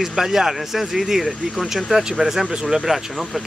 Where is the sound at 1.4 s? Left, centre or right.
Right.